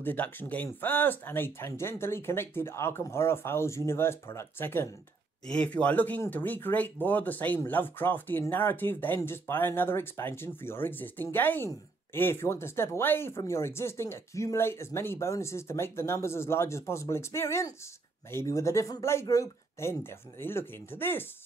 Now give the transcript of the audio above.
Deduction game first, and a tangentially connected Arkham Horror Files universe product second. If you are looking to recreate more of the same Lovecraftian narrative, then just buy another expansion for your existing game. If you want to step away from your existing, accumulate as many bonuses to make the numbers as large as possible experience, maybe with a different playgroup, then definitely look into this.